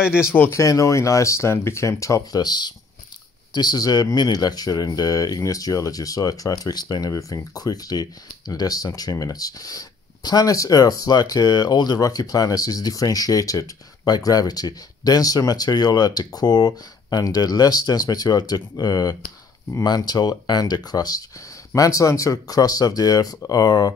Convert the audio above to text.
This volcano in Iceland became topless. This is a mini lecture in the igneous geology, so I try to explain everything quickly in less than 3 minutes. Planet Earth, like all the rocky planets, is differentiated by gravity. Denser material at the core and the less dense material at the mantle and the crust. Mantle and the crust of the Earth are